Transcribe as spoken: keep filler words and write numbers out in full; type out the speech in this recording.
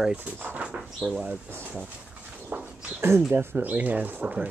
Prices for a lot of this stuff. Definitely has the price.